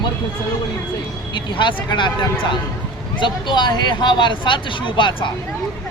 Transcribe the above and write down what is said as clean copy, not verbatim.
समर्थ चळवळीचे इतिहास कणा त्यांचा, जपतो आहे हा वारसाच शिवबाचा.